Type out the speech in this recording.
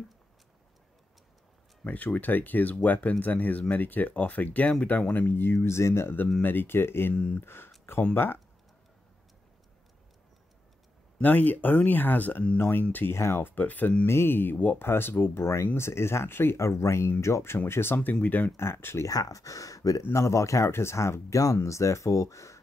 Make sure we take his weapons and his medikit off again. We don't want him using the medikit in combat. Now, he only has 90 health, but for me, what Percival brings is actually a range option, which is something we don't actually have. But none of our characters have guns, therefore,